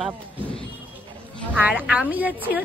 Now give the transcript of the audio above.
আর আমি যাচ্ছি।